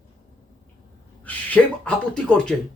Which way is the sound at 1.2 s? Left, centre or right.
Centre.